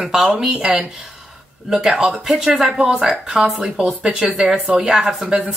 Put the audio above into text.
Follow me and look at all the pictures I post. I constantly post pictures there. So yeah, I have some business